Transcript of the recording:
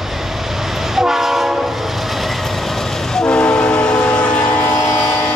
(no speech)